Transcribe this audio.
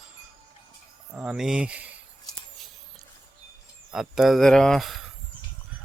आणि आता जरा.